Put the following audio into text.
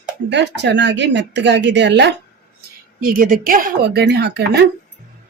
ಈಗ ಚೆನ್ನಾಗಿ ಮೆತ್ತಗಾಗಿದೆ ಅಲ್ಲ. ಈಗ ಇದಕ್ಕೆ ಒಗ್ಗರಣೆ ಹಾಕೋಣ.